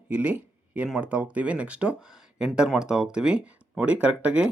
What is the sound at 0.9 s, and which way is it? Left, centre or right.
Speech, centre.